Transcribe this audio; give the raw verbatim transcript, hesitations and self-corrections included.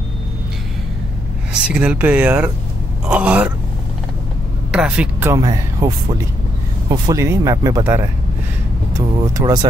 Signal पे यार, और ट्रैफिक कम है होपफुली, होपफुली नहीं, मैप में बता रहा है, तो थोड़ा सा।